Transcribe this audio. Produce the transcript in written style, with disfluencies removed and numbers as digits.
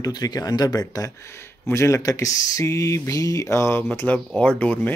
2 3 के अंदर बैठता है। मुझे नहीं लगता किसी भी मतलब और डोर में।